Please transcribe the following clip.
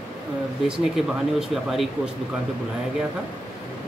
बेचने के बहाने उस व्यापारी को उस दुकान पर बुलाया गया था।